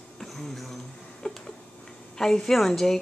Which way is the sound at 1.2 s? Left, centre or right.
Centre.